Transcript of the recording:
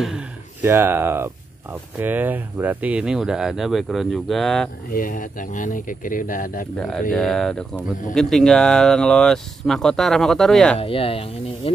Siap. Oke, berarti ini udah ada background juga. Iya, tangannya ke kiri udah ada. Udah ada, udah komplit. Mungkin tinggal ngelos mahkota, arah mahkota ya? Ya, yang ini.